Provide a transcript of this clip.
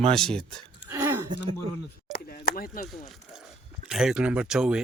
मासे आहेत. माहित नाही तुम्हाला. हा एक नंबर चव आहे.